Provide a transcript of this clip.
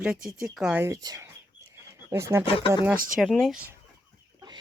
І тікають. Ось, наприклад, наш черниш.